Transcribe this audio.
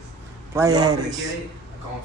Player haters. Get it.